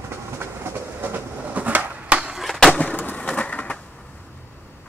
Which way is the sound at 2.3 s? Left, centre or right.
Centre.